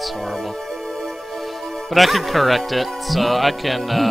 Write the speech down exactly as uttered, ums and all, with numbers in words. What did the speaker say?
It's horrible. But I can correct it, so I can, uh...